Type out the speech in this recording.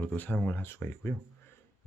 사용을 할 수가 있고요.